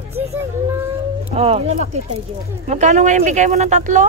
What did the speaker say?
Oh. Hindi makita yun. Magkano nga yung bigay mo ng tatlo?